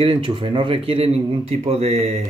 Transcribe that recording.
Enchufe, no requiere ningún tipo de